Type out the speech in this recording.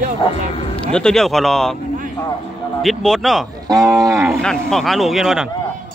เหลือตัวเดียวขอรอ ติดโบสถ์เนาะ นั่น ห้องหาลูกเย็นวะนั่น